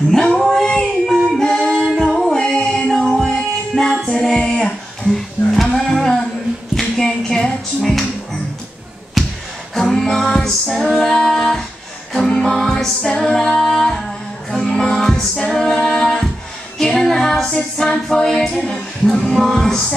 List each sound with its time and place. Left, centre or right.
0.1 s a sound: centre
1.1 s music: centre
1.4 s a capella: centre
2.1 s music: centre
7.1 s a sound: centre
9.2 s a sound: centre
9.9 s music: centre
13.1 s a capella: centre
14.5 s music: centre
16.7 s a capella: centre